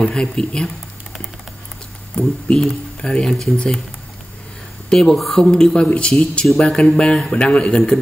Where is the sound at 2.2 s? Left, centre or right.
Left.